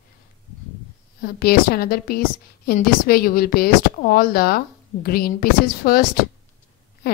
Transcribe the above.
Paste another piece. In this way you will paste all the green pieces first.